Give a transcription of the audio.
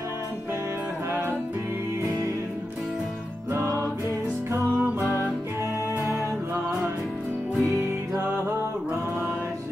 And bare have been. Love is come again like wheat arising.